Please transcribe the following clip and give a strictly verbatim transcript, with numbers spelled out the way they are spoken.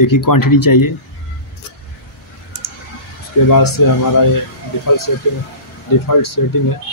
एक ही क्वांटिटी चाहिए। उसके बाद से हमारा ये default setting default setting है।